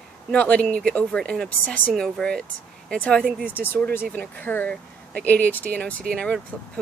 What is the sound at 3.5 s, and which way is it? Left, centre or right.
Speech, left.